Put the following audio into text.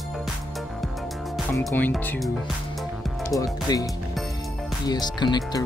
I'm going to plug the ES connector.